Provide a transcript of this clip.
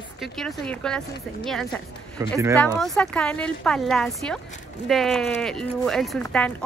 Yo quiero seguir con las enseñanzas. Continuemos. Estamos acá en el palacio del sultán.